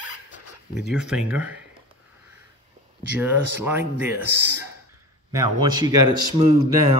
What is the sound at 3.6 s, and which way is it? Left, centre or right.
Speech, centre.